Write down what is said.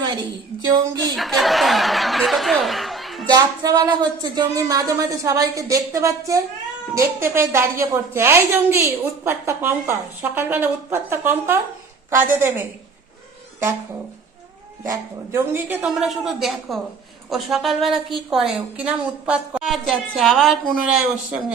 জঙ্গি কেত্তন দেখেছো? যাত্রাবালা হচ্ছে। জঙ্গি মাঝে মাঝে সবাইকে দেখতে পাচ্ছে, দেখতে পেয়ে দাঁড়িয়ে পড়ছে। এই জঙ্গি, উৎপাতটা কম কর, সকালবেলা উৎপাতটা কম কর, কাজে দেবে। দেখো দেখো জঙ্গিকে তোমরা শুধু দেখো, ও সকালবেলা কি করে, ও কিনাম উৎপাত কর যাচ্ছে আবার পুনরায় ওর সঙ্গে।